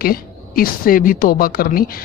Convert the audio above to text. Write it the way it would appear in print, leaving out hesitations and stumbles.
कि इससे भी तौबा करनी।